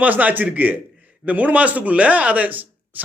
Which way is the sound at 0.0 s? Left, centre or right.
Right.